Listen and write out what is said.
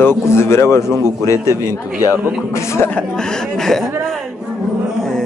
Kuzibira abajungu kureeta ebintu byabo kuguza.